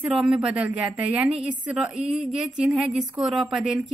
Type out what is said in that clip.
र में बदल जाता है। यानी इस ये चिन्ह है जिसको र पदेन की।